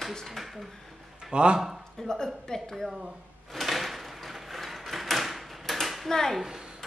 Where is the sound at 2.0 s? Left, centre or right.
Centre.